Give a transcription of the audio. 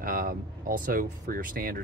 Also for your standard